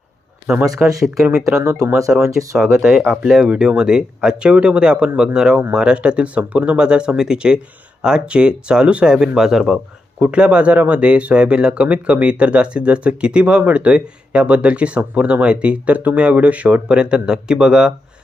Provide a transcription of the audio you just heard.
नमस्कार शेतकरी मित्रांनो, तुम्हा सर्वांचे स्वागत आहे आपल्या व्हिडिओमध्ये. आजच्या व्हिडिओमध्ये आपण बघणार आहोत महाराष्ट्रातील संपूर्ण बाजार समितीचे आजचे चालू सोयाबीन बाजारभाव. कुठल्या बाजारामध्ये सोयाबीनला कमीत कमी तर जास्तीत जास्त किती भाव मिळतोय याबद्दलची संपूर्ण माहिती. तर तुम्ही हा व्हिडिओ शेवटपर्यंत नक्की बघा.